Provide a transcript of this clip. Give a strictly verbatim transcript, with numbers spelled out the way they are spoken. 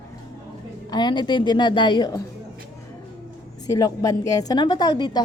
Ayan, ito yung dinadayo. Si Lucban Quezon. Ano ba tawag dito?